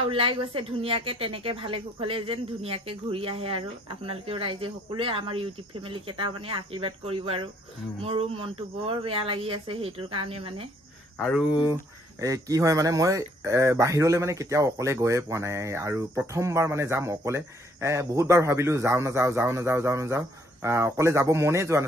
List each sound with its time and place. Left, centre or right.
0.1 s a woman's voice: centre
11.1 s speech: centre
12.2 s speech: centre